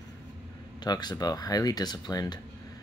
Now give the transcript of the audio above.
Talks about highly disciplined.